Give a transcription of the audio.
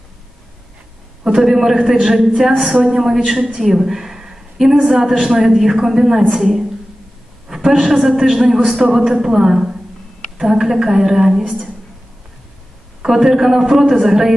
У тобі мерехтить життя сотнями відчуттів і незатишно від їх комбінації. Вперше за тиждень густого тепла так лякає реальність. Квартирка навпроти заграє.